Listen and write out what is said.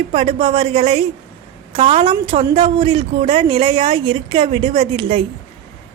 படுபவர்களை காலம் சொந்த ஊரில் கூட நிலையாய் இருக்க விடுவதில்லை.